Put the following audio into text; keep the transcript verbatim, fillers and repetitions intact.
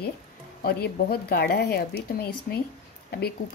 और ये बहुत गाढ़ा है अभी, तो मैं इसमें अभी कुकर।